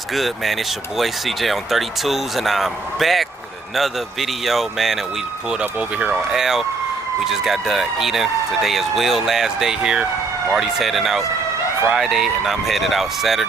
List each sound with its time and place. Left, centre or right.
0.1 s speech: centre
5.5 s speech: centre
6.3 s speech: centre